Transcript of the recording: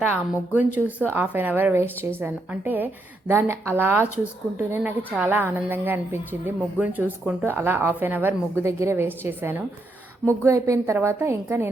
ఆ ముగ్గును చూస్తూ half an hour waste చేశాను. అంటే దాన్ని అలా చూసుకుంటూనే నాకు చాలా ఆనందంగా అనిపించింది. ముగ్గును చూసుకుంటూ అలా half an hour ముగ్గు దగ్గరే వేస్ట్ చేశాను. ముగ్గు అయిపోయిన తర్వాత ఇంకా నేను.